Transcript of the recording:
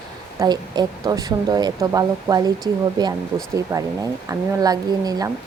তাই এত সুন্দর, এত ভালো কোয়ালিটি হবে আমি বুঝতেই পারি নাই। আমিও লাগিয়ে নিলাম।